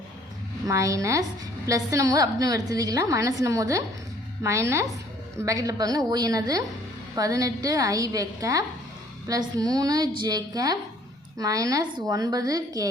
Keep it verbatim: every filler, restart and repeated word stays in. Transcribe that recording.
Minus ப்ளஸ்னும் போது அப்படின்னு எடுத்து எழுதிக்கலாம். மைனஸ்னும் போது மைனஸ் ப்ராக்கெட்டில் பாருங்கள், ஒய் என்னது? பதினெட்டு ஐ கேப் ப்ளஸ் மூணு j cap minus ஒன்பது கே.